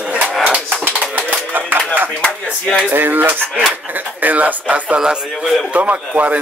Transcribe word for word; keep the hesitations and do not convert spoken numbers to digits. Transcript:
En la primaria hacía esto. En las, en las, hasta las, toma cuarenta.